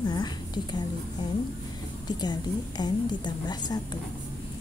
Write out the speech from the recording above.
Dikali N dikali N ditambah 1.